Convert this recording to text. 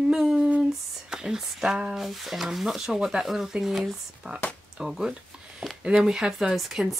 Moons and stars, and I'm not sure what that little thing is, but all good. And then we have those Ken.